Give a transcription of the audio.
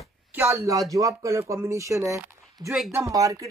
क्या लाजवाब colour combination है जो एकदम मार्केट।